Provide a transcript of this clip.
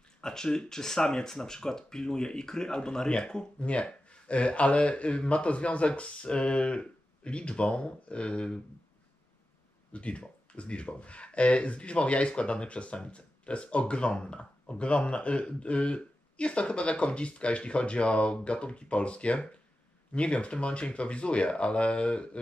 A czy samiec na przykład pilnuje ikry albo narybku? Nie, nie. Ale ma to związek z liczbą jaj składanych przez samicę. To jest ogromna, ogromna. Jest to chyba rekordzistka, jeśli chodzi o gatunki polskie. Nie wiem, w tym momencie improwizuję, ale.